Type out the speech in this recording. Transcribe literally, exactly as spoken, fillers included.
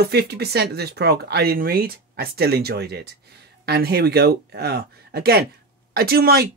fifty percent of this prog I didn't read, I still enjoyed it. And here we go. Uh, again, I do my